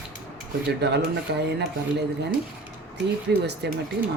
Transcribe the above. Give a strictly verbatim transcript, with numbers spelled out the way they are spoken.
కొంచెం డాలున్న కాయ అయినా పర్లేదు, కానీ తీపి వస్తే మట్టుకు.